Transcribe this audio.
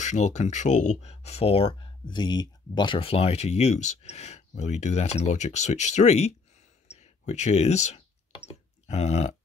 Control for the butterfly to use. Well, we do that in logic switch 3, which is